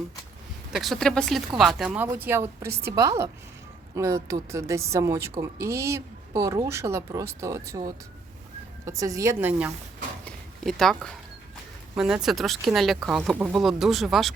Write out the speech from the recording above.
Так що треба слідкувати. А мабуть, я от пристібала тут десь замочком і порушила просто оце з'єднання. І так мене це трошки налякало, бо було дуже важко.